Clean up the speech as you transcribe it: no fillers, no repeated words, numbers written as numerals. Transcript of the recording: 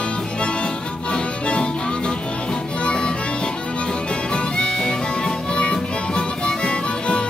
(no speech)